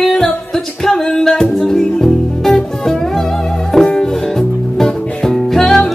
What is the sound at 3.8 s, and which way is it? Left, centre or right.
Music, centre.